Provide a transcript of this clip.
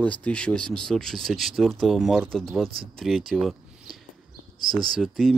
1864 марта 23 со святыми.